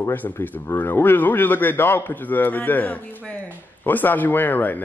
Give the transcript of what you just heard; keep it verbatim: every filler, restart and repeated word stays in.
Rest in peace to Bruno. We were just, we were just looking at dog pictures the other day. I know we were. What size you wearing right now?